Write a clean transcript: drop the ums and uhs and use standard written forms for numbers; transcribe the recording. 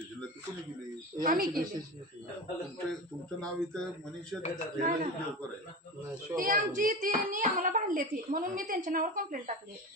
ती कोणी केली? आम्ही केली. तुमचं नाव इथं मनीषा देवकर आहे. ती आमची, त्यांनी आम्हाला भांडले ती, म्हणून मी त्यांच्या नावावर कंप्लेंट टाकली.